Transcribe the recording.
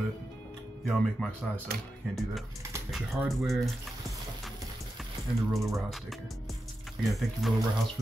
But y'all make my size, so I can't do that. Extra hardware and the Roller Warehouse sticker. Again, thank you, Roller Warehouse, for